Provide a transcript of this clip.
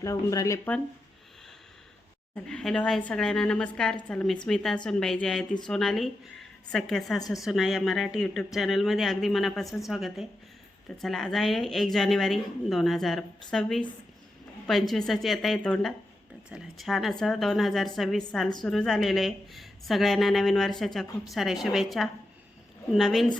आपलं उंबरले पण. हॅलो, हाय सगळ्यांना नमस्कार. चला, मी स्मिता सुनबाई जी आहे ती सोनाली, सख्या सासू सुना या मराठी यूट्यूब चॅनलमध्ये अगदी मनापासून स्वागत आहे. तर चला, आज आहे 1 जानेवारी 2026, 25च येत आहे तोंडात. तर चला, छान असं 2026 साल सुरू झालेलं आहे. सगळ्यांना नवीन वर्षाच्या खूप साऱ्या शुभेच्छा. नवीन.